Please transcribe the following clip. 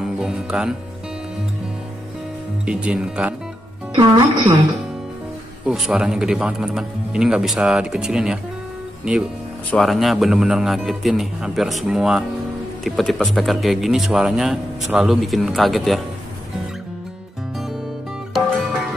Sambungkan, izinkan. Connected. Suaranya gede banget teman-teman. Ini nggak bisa dikecilin ya. Ini suaranya bener-bener ngagetin nih. Hampir semua tipe-tipe speaker kayak gini suaranya selalu bikin kaget ya.